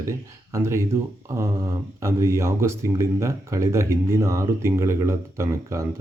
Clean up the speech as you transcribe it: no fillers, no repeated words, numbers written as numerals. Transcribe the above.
ಅಂದರೆ ಇದು ಅಂದರೆ ಈ ಆಗಸ್ಟ್ ತಿಂಗಳಿಂದ ಕಳೆದ ಹಿಂದಿನ 6 ತಿಂಗಳುಗಳ ತನಕ ಅಂತ.